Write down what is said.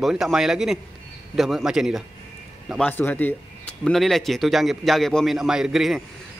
Baru ni tak main lagi ni. Dah macam ni dah. Nak basuh nanti. Benda ni leceh tu, jangan pun nak main grease ni.